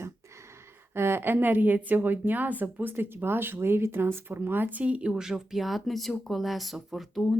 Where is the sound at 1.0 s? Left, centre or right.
Right.